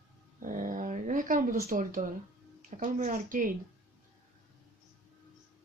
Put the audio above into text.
Δεν θα κάνουμε το story τώρα. Θα κάνουμε arcade.